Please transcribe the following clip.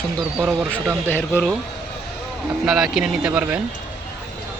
সুন্দর বড় বড় সুঠাম দেহের গরু আপনারা কিনে নিতে পারবেন।